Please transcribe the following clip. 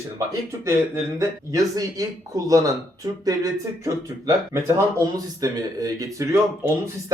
Bak, ilk Türk devletlerinde yazıyı ilk kullanan Türk devleti Köktürkler. Metehan onlu sistemi getiriyor. Onlu sistem.